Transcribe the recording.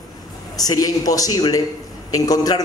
Sería imposible encontrar.